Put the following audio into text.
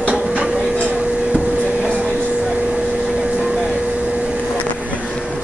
Right now.